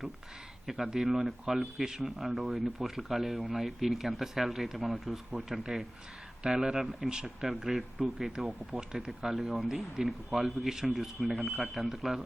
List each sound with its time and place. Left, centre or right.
1.0 s speech: centre
7.5 s speech: centre